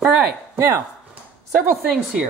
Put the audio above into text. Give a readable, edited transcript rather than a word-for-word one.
All right, now, several things here.